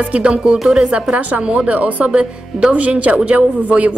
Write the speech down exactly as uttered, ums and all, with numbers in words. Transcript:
Dom Kultury zaprasza młode osoby do wzięcia udziału w wojewódzkim.